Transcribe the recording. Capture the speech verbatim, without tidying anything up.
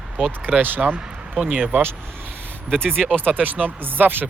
Podkreślam, ponieważ decyzję ostateczną zawsze.